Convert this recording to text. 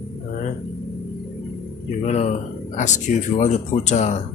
Alright, you're gonna ask you if you want to put